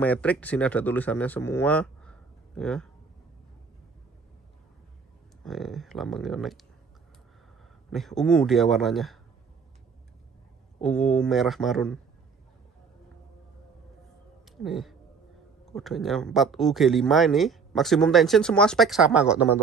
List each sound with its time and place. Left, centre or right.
0.0 s speech: centre
5.4 s speech: centre
7.9 s speech: centre
10.8 s speech: centre
14.6 s speech: centre